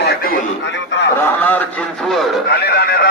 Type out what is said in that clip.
पाटील, राहणार चिंचवड.